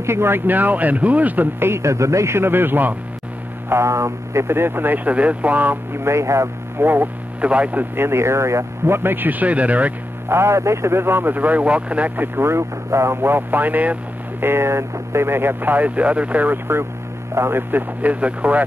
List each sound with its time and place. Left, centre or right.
0.0 s speech: right
0.5 s speech: right
1.7 s speech: right
3.6 s speech: right
6.0 s speech: right
6.8 s speech: right
7.4 s speech: right
7.9 s speech: right
10.2 s speech: right
12.2 s speech: right
14.4 s speech: right
17.3 s speech: right